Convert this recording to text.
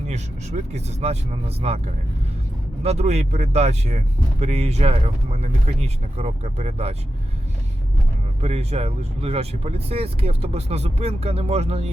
Ніж швидкість, зазначена на знакові. На другій передачі переїжджаю, у мене механічна коробка передач. Переїжджаю лежачий поліцейський, автобусна зупинка, не можна.